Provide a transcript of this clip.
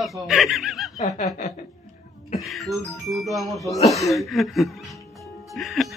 ତୁ ତ ଆମର ସବୁ।